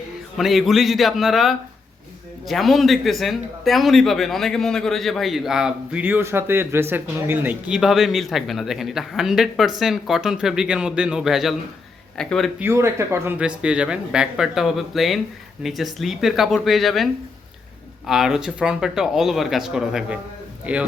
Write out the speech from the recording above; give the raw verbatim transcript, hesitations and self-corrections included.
মানে এগুলি যদি আপনারা যেমন দেখতেছেন তেমনই পাবেন। অনেকে মনে করে যে ভাই, ভিডিওর সাথে ড্রেসের কোনো মিল নেই, কিভাবে মিল থাকবে না? দেখেন, এটা hundred percent cotton ফেব্রিকের মধ্যে, নো ভেজাল, একেবারে পিওর একটা কটন ড্রেস পেয়ে যাবেন। ব্যাক পার্টটা হবে প্লেন, নিচে স্লিপের কাপড় পেয়ে যাবেন, আর হচ্ছে ফ্রন্ট পার্টটা অল ওভার কাজ করা থাকবে। এ।